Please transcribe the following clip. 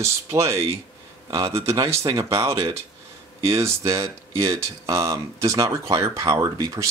Display, the nice thing about it is that it does not require power to be